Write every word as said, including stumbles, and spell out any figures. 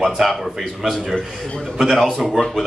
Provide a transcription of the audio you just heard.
WhatsApp or Facebook Messenger, but that also work with.